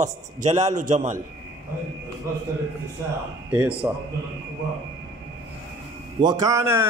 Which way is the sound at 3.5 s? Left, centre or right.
Centre.